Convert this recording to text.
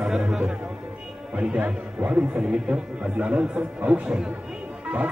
साजरा होतो आणि त्या वाढदिवसानिमित्त आज नानांचं औक्षण.